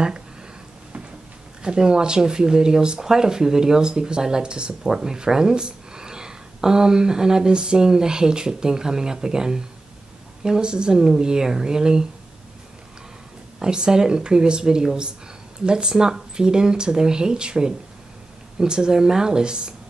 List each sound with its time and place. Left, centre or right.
1.6 s speech: right
13.6 s speech: centre